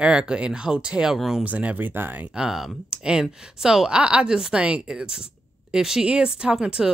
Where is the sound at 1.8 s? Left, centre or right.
Right.